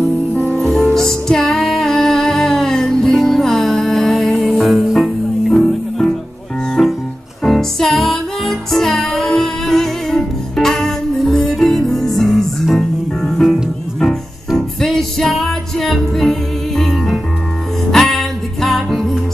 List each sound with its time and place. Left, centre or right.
0.3 s music: left
0.6 s music: centre
5.5 s music: centre